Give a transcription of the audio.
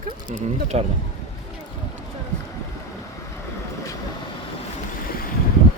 Mhm, czarna.